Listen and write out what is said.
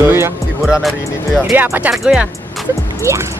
Ya. Hiburan hari ini tuh ya. Ini ya pacarku ya. Iya.